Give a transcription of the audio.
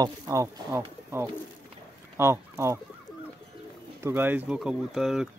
आओ आओ आओ आओ आओ। तो गाइस वो कबूतर।